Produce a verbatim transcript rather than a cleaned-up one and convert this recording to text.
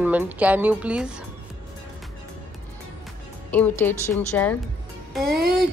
Can you please imitate Shinchan?